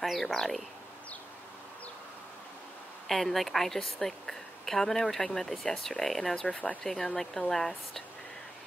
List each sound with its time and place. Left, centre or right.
0.0 s speech: centre
3.1 s a woman's voice: centre
6.4 s speech: left
6.8 s speech: centre